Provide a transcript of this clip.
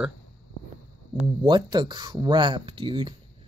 What the crap, dude?